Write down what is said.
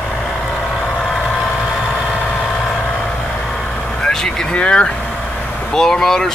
As you can hear, the blower motor's